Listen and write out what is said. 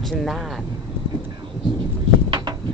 That.